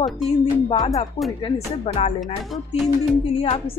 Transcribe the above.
और 3 दिन बाद आपको रिटर्न इसे बना लेना है। तो 3 दिन के लिए आप इसे